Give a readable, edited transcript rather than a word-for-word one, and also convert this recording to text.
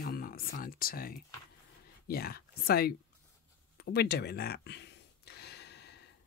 On that side too. Yeah, so we're doing that.